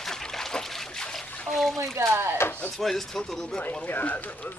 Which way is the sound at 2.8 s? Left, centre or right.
Centre.